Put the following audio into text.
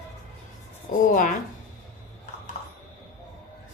ओवा.